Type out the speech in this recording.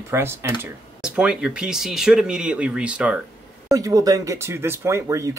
Press enter. At this point, your PC should immediately restart. You will then get to this point where you